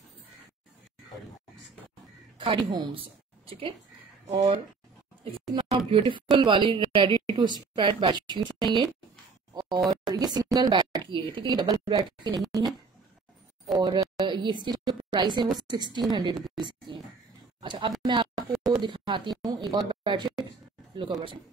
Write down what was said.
खाड़ी होम्स, ठीक है। और इतना ब्यूटीफुल वाली ready to spread bedsheet है ये, और ये सिंगल बेड की है, ठीक है, ये डबल बेड की नहीं है। और ये इसकी जो प्राइस है वो 1600 रुपीज़ की है। अच्छा, अब मैं आपको दिखाती हूँ एक और bedsheet, look over.